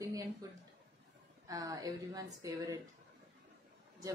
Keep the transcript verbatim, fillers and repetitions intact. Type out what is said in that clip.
Indian food, everyone's favourite.